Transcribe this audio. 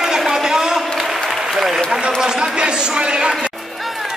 De cuatro, dejando constancia en su elegancia.